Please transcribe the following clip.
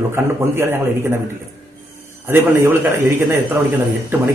കണ്ണ് പൊന്തിയാണ് ഞങ്ങൾ എഴിക്കുന്ന വീട്ടിൽ. അതേപോലെ ഇവൾ എഴിക്കുന്ന എത്ര മണിക്കെന്ന് 8 മണി.